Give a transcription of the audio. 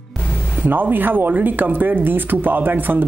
Now we have already compared these two power banks on the